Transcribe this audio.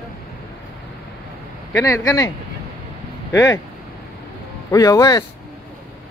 Kene, kene. Eh. Oh ya wes.